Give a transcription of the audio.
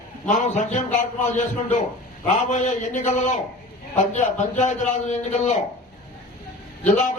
మనం సంక్షేమ కార్యక్రమాలు చేసుకుంటూ రాబోయే ఎన్నికలలో పంచాయతీరాజ్ ఎన్నికల్లో జిల్లా.